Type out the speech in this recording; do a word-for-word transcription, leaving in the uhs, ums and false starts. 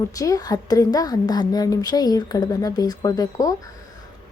ಮುಚ್ಚಿ ಹತ್ತರಿಂದ ಒಂದು ಹನ್ನೆರಡು ನಿಮಿಷ ಈ ಕಡುಬನ್ನು ಬೇಯಿಸ್ಕೊಳ್ಬೇಕು.